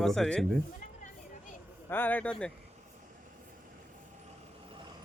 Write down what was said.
వస్తుంది. వచ్చింది. రైట్ ఉంది.